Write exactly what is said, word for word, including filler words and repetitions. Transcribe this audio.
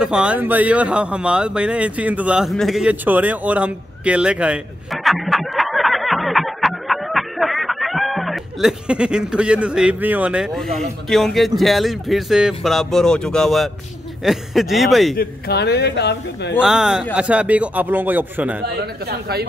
इरफान भाई और हम हमारे भाई ना इसी इंतजार में है कि ये छोड़ें और हम केले खाएं, लेकिन इनको ये नसीब नहीं होने क्योंकि चैलेंज फिर से बराबर हो चुका हुआ है। जी भाई खाने में टास्क करना है। हाँ अच्छा, अभी आप लोगों का ऑप्शन है।